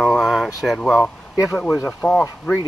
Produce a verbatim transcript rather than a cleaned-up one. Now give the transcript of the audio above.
Uh, said, well, if it was a false reading,